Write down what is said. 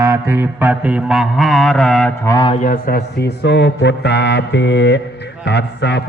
Ādhipati mahārājā yasassi so. Puttāpi tassa